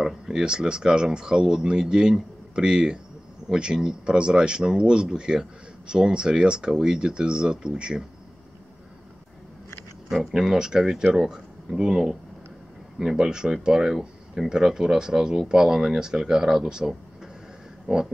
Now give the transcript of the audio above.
Если, скажем, в холодный день при очень прозрачном воздухе солнце резко выйдет из-за тучи. Вот, немножко ветерок дунул, небольшой порыв. Температура сразу упала на несколько градусов. Вот.